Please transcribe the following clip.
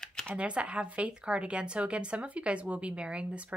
And there's that have faith card again. So again, some of you guys will be marrying this person.